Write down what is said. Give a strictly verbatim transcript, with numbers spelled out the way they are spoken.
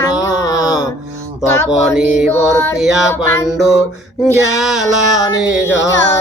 তপনি বর্তিয়া পাণ্ডু গেল নিজ।